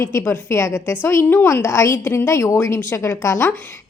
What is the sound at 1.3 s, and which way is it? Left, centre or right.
A woman's voice, left.